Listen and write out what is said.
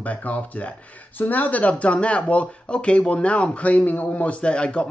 Back after that. So now that I've done that, well, okay, well now I'm claiming almost that I got